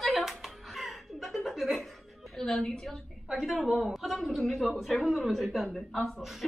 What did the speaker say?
좀 따끈따끈해. 이거 내가 니게 찍어줄게. 아, 기다려봐. 화장 좀 정리 좀 하고. 잘못 누르면 절대 안 돼. 알았어.